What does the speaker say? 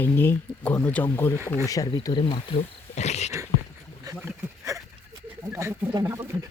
নেই, ঘন জঙ্গল কুয়াশার ভিতরে মাত্র 1 লিটার।